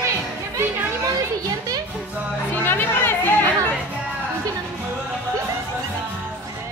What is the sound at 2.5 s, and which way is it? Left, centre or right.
Music, left.